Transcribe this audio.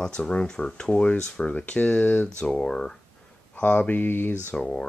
Lots of room for toys for the kids or hobbies or